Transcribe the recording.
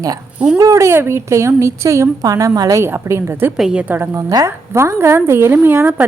உங்களுடைய வீட்லேயும் நிச்சயம் பணமழை அப்படின்றது பெய்ய தொடங்குங்க. வாங்க அந்த எளிமையான